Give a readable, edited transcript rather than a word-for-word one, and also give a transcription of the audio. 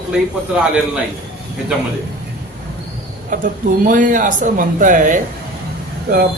कुठलंही पत्र आलेलं नाही ह्याच्यामध्ये. आता तुम्ही असं म्हणताय का?